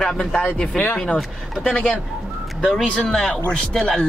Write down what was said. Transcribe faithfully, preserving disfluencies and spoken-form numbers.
Crab mentality of Filipinos. But then again, the reason that we're still alive.